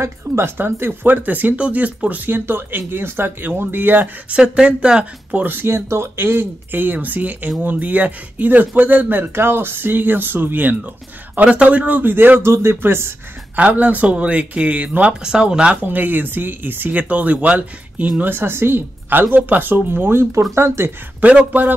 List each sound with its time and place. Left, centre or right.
0.3 s speech: right
0.6 s speech: right
4.3 s speech: centre
5.3 s speech: right
11.3 s speech: right
13.6 s speech: right
15.2 s speech: centre
15.8 s speech: right
16.9 s speech: right
18.2 s speech: right
21.2 s speech: right